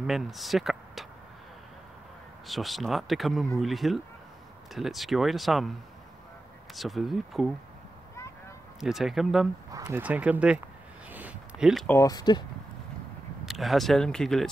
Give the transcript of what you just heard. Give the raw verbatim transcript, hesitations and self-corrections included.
Men sikkert. Så snart det kommer mulighed til at skøjte sammen, så vil vi prøve. Jeg tænker om dem. Jeg tænker om det helt ofte. Jeg har selv kigget lidt.